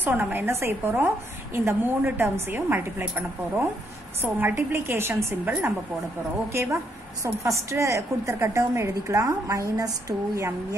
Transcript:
So நம்ம என்ன செய்ய போகிறோம்? இந்த மூணு டேர்ம்ஸையும் மல்டிப்ளை பண்ண போகிறோம். So multiplication simple நம்ம போட போகிறோம், ஓகேவா? ஸோ ஃபஸ்ட்டு கொடுத்துருக்க டேர்ம் எழுதிக்கலாம். Minus 2 mn.